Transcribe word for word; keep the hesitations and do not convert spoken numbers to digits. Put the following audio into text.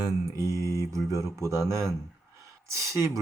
이 물벼룩보다는 치.